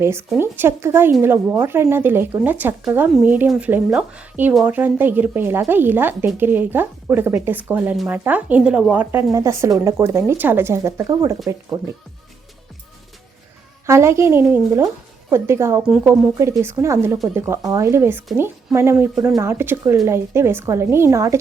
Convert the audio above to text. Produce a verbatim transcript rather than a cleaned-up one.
వేసుకుని చక్కగా ఇందులో వాటర్ అన్నది లేకుండా చక్కగా మీడియం ఫ్లేమ్లో ఈ వాటర్ అంతా ఎగిరిపోయేలాగా ఇలా దగ్గరగా ఉడకబెట్టేసుకోవాలన్నమాట. ఇందులో వాటర్ అన్నది అసలు ఉండకూడదండి, చాలా జాగ్రత్తగా ఉడకబెట్టుకోండి. అలాగే నేను ఇందులో కొద్దిగా ఇంకో మూకుడు తీసుకుని అందులో కొద్దిగా ఆయిల్ వేసుకుని మనం ఇప్పుడు నాటు చిక్కుళ్ళు అయితే వేసుకోవాలండి. ఈ నాటు